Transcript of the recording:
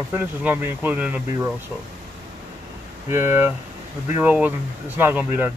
Finish is going to be included in the B-roll, so yeah, the B-roll wasn't, it's not going to be that.